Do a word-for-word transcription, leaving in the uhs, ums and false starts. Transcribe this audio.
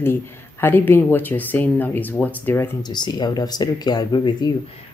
Had it been what you're saying now is what's the right thing to say, I would have said, okay, I agree with you.